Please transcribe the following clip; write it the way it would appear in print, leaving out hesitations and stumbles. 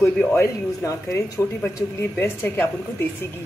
कोई भी oil use ना करें। छोटे बच्चों के लिए बेस्ट है कि आप उनको देसी घी।